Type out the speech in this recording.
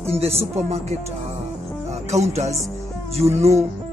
In the supermarket counters, you know.